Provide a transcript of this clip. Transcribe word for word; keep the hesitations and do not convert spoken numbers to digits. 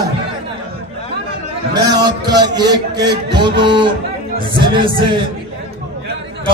मैं आपका एक एक दो दो जिले से।